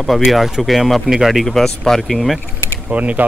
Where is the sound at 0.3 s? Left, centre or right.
Centre.